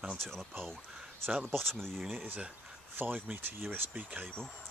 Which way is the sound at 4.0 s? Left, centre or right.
Right.